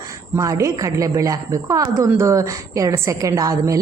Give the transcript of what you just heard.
ಮಾಡಿ ಕಡಲೆಬೇಳೆ ಹಾಕಬೇಕು. ಅದೊಂದು 2 ಸೆಕೆಂಡ್ ಆದಮೇಲೆ.